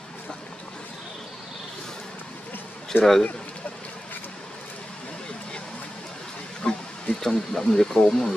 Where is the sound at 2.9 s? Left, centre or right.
Left.